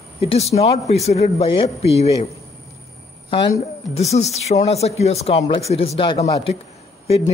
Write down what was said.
It is not preceded by a P wave. And this is shown as a QS complex. It is diagrammatic. It